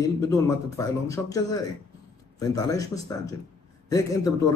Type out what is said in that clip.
بدون ما تدفع لهم شرط جزائي. فأنت على إيش مستعجل؟ هيك أنت بتوري.